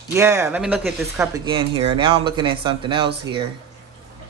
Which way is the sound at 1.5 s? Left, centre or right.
Centre.